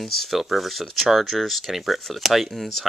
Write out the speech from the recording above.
Philip Rivers for the Chargers, Kenny Britt for the Titans,